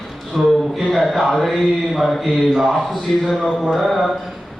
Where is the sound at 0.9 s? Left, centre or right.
Centre.